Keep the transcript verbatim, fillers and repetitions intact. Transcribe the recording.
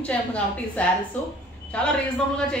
కాబట్టి ఈ శారీస్ చాలా రీజనబుల్గా.